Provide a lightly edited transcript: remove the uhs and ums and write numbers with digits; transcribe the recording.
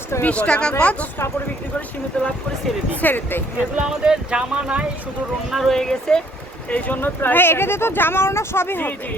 20 টাকা গজ। কাপড় বিক্রি করে সীমিত লাভ করে ছেড়ে দিই। ছেড়ে দেয়। এগুলো আমাদের জামা নাই, শুধু রন্না রয়ে গেছে, এই জন্য প্রাইস। হ্যাঁ, এটাতে তো জামা ওড়না সবই হবে। জি।